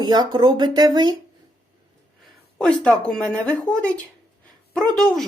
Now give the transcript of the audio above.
Як робите ви? Ось так у мене виходить. Продовжую.